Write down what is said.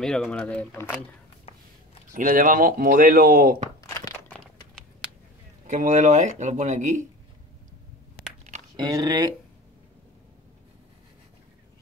Mira como la de montaña. Y la llamamos modelo. ¿Qué modelo es? Ya lo pone aquí. R.